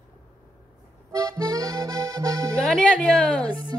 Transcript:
Gloria a Dios.